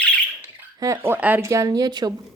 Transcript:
He, o ergenliğe çabuk.